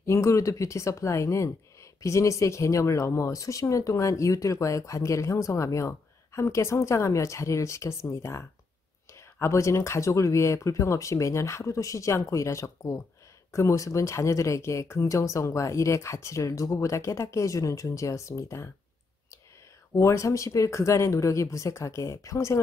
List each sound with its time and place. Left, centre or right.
0.0 s speech: left
20.0 s speech: left